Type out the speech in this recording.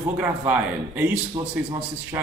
Vou gravar, Hélio. É isso que vocês vão assistir.